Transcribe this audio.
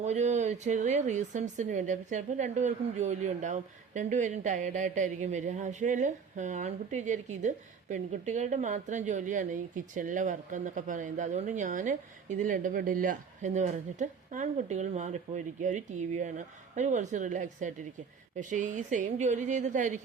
ഒരു ചെറിയ റീസൺസിന് വേണ്ടി. അപ്പോൾ ചിലപ്പോൾ രണ്ടുപേർക്കും ജോലി ഉണ്ടാവും, രണ്ടുപേരും ടയേർഡായിട്ടായിരിക്കും വരിക. പക്ഷേ ആൺകുട്ടി വിചാരിക്കും ഇത് പെൺകുട്ടികളുടെ മാത്രം ജോലിയാണ് ഈ കിച്ചണിലെ വർക്ക് എന്നൊക്കെ പറയുന്നത്, അതുകൊണ്ട് ഞാൻ ഇതിലിടപെടില്ല എന്ന് പറഞ്ഞിട്ട് ആൺകുട്ടികൾ മാറിപ്പോയിരിക്കുക. അവർ TV ആണ്, അവർ കുറച്ച് റിലാക്സ് ആയിട്ടിരിക്കുക. പക്ഷേ ഈ സെയിം ജോലി ചെയ്തിട്ടായിരിക്കും.